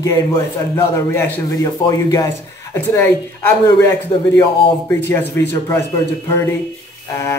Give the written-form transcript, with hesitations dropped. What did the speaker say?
Again with another reaction video for you guys. And today I'm going to react to the video of BTS V Surprise Birthday Party.